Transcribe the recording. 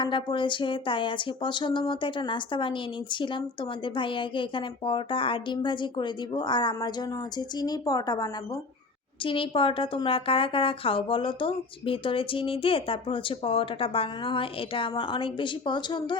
ঠান্ডা পড়েছে, তাই আজকে পছন্দ মতো একটা নাস্তা বানিয়ে নিচ্ছিলাম। তোমাদের ভাইয়াকে এখানে পরোটা আর ডিম ভাজি করে দিব, আর আমার জন্য হচ্ছে চিনির পরোটা বানাবো। চিনির পরোটা তোমরা কারা কারা খাও বলো তো? ভিতরে চিনি দিয়ে তারপর হচ্ছে পরোটাটা বানানো হয়, এটা আমার অনেক বেশি পছন্দ।